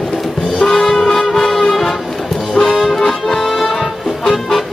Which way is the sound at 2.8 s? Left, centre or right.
Centre.